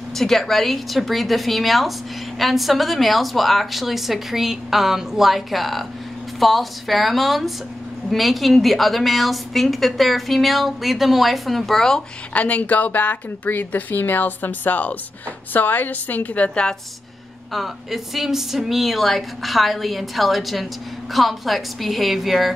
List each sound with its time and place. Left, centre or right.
0.1 s a woman's voice: centre
12.4 s speech: left
17.5 s a woman's voice: centre